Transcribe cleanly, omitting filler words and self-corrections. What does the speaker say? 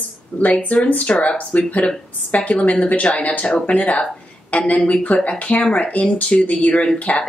Legs are in stirrups. We put a speculum in the vagina to open it up, and then we put a camera into the uterine cavity.